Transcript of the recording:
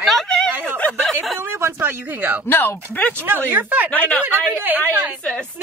I hope, but if we only have one spot, you can go. No, bitch, please. No, you're fine. No, no, I do it every day. I insist.